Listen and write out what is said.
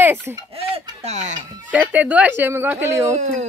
Esse. Eita! Deve ter duas gêmeas igual aquele outro.